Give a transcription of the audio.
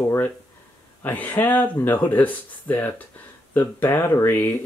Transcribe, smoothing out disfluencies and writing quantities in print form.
For it. I have noticed that the battery